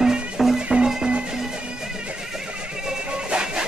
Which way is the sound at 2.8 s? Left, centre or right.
Right.